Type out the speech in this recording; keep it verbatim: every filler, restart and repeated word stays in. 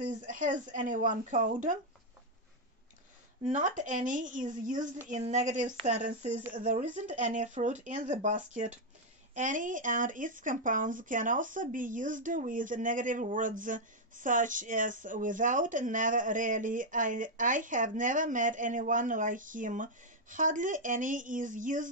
Has anyone called? Not any is used in negative sentences. There isn't any fruit in the basket. Any and its compounds can also be used with negative words such as without, never, rarely. I, I have never met anyone like him. Hardly any is used.